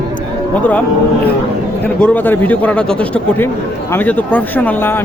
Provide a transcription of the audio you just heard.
বন্ধুরা, এখানে গরুর বাজারে ভিডিও করাটা যথেষ্ট কঠিন। আমি যেহেতু প্রফেশনাল না।